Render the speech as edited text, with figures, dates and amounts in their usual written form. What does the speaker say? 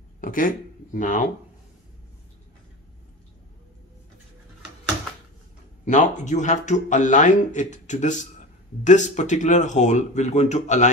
Okay, now you have to align it to this particular hole will go into align.